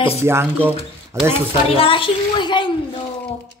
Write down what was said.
Bianco. Adesso sta arriva la 500.